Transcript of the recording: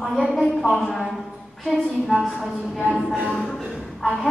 O jednej porze przeciwna wschodzi gwiazda, a.